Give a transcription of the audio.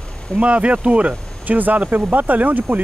Uma viatura utilizada pelo Batalhão de Polícia.